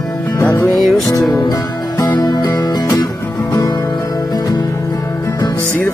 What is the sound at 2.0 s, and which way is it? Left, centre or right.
Music, left.